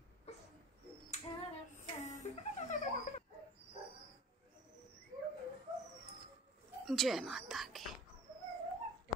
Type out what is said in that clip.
जय माता की।